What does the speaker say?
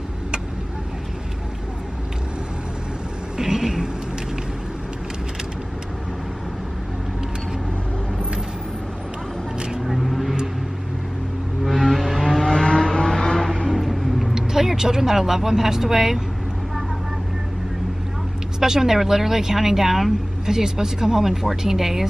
Telling your children that a loved one passed away, especially when they were literally counting down because he was supposed to come home in 14 days.